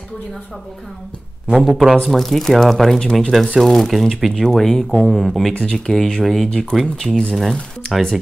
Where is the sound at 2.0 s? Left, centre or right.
Centre.